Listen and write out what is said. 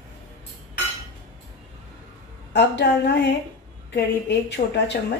अब डालना है करीब 1 छोटा चम्मच।